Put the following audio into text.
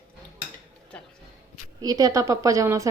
चला. इथे आता पप्पा जेवणासाठी.